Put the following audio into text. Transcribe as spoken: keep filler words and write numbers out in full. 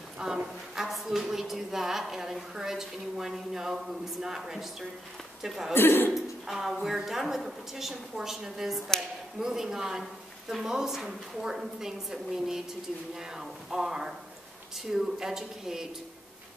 Um, absolutely do that and encourage anyone you know who's not registered to vote. Uh, we're done with the petition portion of this, but moving on, the most important things that we need to do now are to educate.